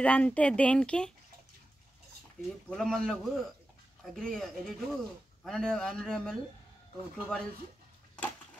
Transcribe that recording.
ఇదంటే దేనికి? ఇది పూల మందులకు agri edit 100 ml 2 bottles.